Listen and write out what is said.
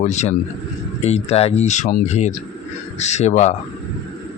বলছেন, এই ত্যাগী সংঘের সেবা।